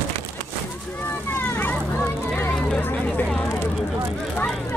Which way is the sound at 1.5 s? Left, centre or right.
Left.